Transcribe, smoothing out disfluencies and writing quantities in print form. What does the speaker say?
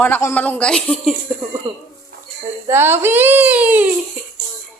Wala akong malunggay. Ang dami!